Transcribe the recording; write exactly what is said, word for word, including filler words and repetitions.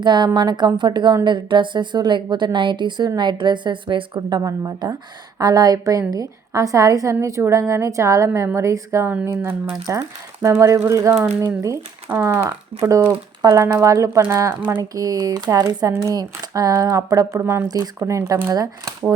ఇంకా మన కంఫర్ట్గా ఉండే డ్రెస్సెస్ లేకపోతే nighties, night dresses వేసుకుంటాం అనమాట. అలా అయిపోయింది. ఆ శారీస్ అన్నీ చూడంగానే చాలా మెమరీస్గా ఉన్నిందనమాట, మెమొరబుల్గా ఉన్నింది. ఇప్పుడు పలానా వాళ్ళు పలానా మనకి శారీస్ అన్నీ అప్పుడప్పుడు మనం తీసుకుని ఉంటాం కదా. ఓ.